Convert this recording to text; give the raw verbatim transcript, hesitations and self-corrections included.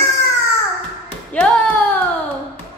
Yo!